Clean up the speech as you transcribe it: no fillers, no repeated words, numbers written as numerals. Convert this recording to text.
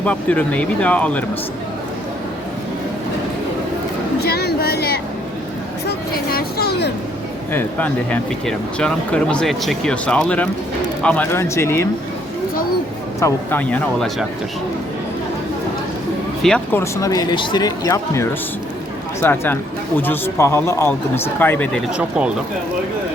Kebap dürümleyi bir daha alır mısın? Canım böyle çok çekerse alırım. Evet, ben de hemfikirim. Canım kırmızı et çekiyorsa alırım. Ama önceliğim Tavuk. Tavuktan yana olacaktır. Fiyat konusunda bir eleştiri yapmıyoruz. Zaten ucuz pahalı algımızı kaybedeli çok oldu.